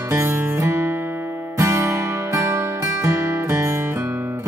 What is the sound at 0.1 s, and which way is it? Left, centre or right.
Music, right.